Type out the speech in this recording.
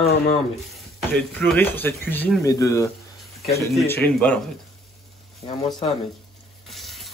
Non, non, mais j'allais te pleurer sur cette cuisine, mais de qualité. Me tirer une balle en fait. Regarde-moi ça, mec.